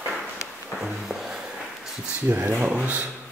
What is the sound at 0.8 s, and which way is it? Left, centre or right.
Music, centre.